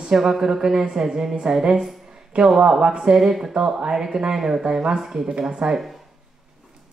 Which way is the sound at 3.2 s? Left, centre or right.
Centre.